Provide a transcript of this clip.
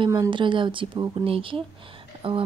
ମନ୍ଦିର ଯାଉଛି ପୁଅକୁ ନେଇକି। ଆଉ।